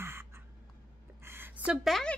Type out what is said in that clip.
So back